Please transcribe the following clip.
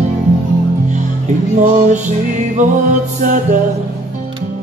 I moj život sada.